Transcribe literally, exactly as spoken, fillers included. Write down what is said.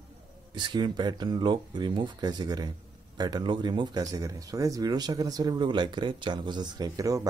Screen pattern lock remove कैसे करें, pattern lock remove कैसे करें। So guys, video start करने से पहले वीडियो को लाइक करें, चैनल को सब्सक्राइब करें और।